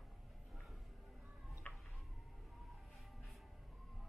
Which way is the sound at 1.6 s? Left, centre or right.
Left.